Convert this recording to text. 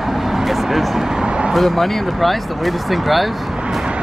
Yes, it is. For the money and the price, the way this thing drives.